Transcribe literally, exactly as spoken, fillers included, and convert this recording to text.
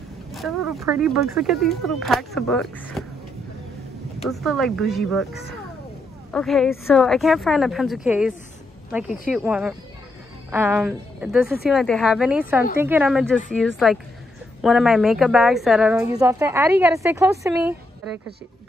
The little pretty books. Look at these little packs of books. Those look like bougie books. Okay, so I can't find a pencil case, like a cute one. Um, it doesn't seem like they have any, so I'm thinking I'm gonna just use like one of my makeup bags that I don't use often. Addie, you gotta stay close to me. Because she,